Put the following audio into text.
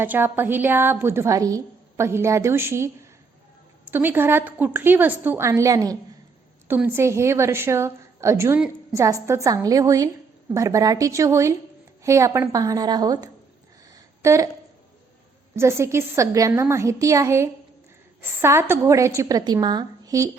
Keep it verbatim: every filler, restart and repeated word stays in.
वर्षाच्या पहिल्या बुधवारी, पहिल्या दिवशी तुम्ही घरात कुठली वस्तू आणल्याने तुमचे हे वर्ष अजून जास्त चांगले होईल, भरभराटीचे होईल, हे आपण पाहणार आहोत. तर जसे की सगळ्यांना माहिती आहे, सात घोड्याची प्रतिमा ही.